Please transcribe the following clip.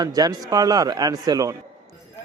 Gents parlour and salon.